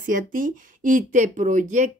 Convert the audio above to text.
Hacia ti y te proyecta.